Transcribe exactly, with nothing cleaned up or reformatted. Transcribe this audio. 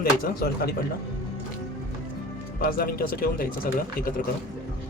द्यायचं. सॉरी, खाली पडलं. पाच दहा मिनटं असं ठेवून द्यायचं सगळं एकत्र करून.